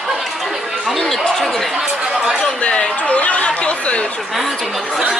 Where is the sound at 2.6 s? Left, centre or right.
Left.